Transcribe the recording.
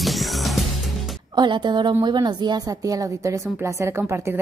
Hola Teodoro, muy buenos días a ti, al auditorio. Es un placer compartir.